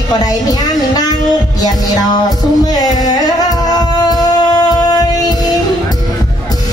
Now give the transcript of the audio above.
ꞌcọ đảy ꞌmía ꞌnăng piên ꞌnị lo ꞌsúm ơi.